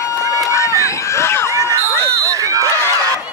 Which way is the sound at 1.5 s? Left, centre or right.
Right.